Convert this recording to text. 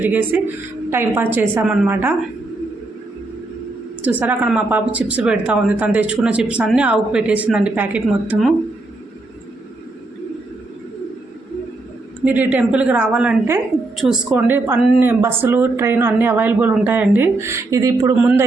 తిరిగేసి time pass చేసామన్నమాట. చూసారా, అక్కడ మా పాప చిప్స్ పెడతా ఉంది. తను తెచ్చుకున్న చిప్స్ అన్నీ ఆవుకు పెట్టేసిందండి ప్యాకెట్ మొత్తము. మీరు ఈ టెంపుల్కి రావాలంటే చూసుకోండి, అన్ని బస్సులు ట్రైన్ అన్నీ అవైలబుల్ ఉంటాయండి. ఇది ఇప్పుడు ముందు.